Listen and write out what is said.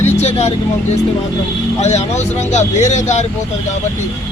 బెదిరించే కార్యక్రమం చేస్తే మాత్రం అది అనవసరంగా వేరే దారి పోతుంది. కాబట్టి.